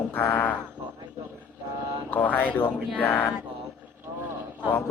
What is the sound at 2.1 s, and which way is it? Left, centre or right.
Speech, left.